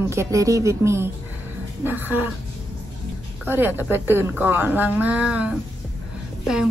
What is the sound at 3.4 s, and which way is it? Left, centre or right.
A woman's voice, centre.